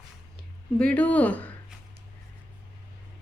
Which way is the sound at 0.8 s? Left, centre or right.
Centre.